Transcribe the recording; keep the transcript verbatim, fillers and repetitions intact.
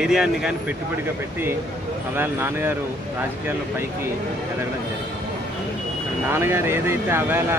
ధైర్యాన్ని కానీ పెట్టుబడిగా పెట్టి ఆవేళ నాన్నగారు రాజకీయాల్లో పైకి ఎదగడం జరిగింది. మరి నాన్నగారు ఏదైతే ఆవేళ.